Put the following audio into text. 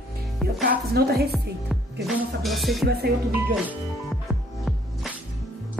Eu tava fazendo outra receita, que eu vou mostrar pra vocês que vai sair outro vídeo aí.